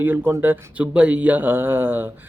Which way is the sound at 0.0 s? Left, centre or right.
Right.